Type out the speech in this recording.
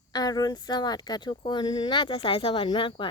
อรุณสวัสดิ์กับทุกคนน่าจะสายสวัสดิ์มากกว่า